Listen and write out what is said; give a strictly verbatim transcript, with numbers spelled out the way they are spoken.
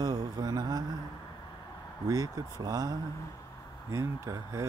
And I, we could fly into heaven.